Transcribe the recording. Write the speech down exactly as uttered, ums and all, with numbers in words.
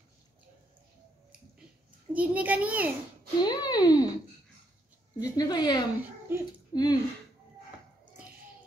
जीतने का नहीं है। हम्म, जीतने का ये। हम्म।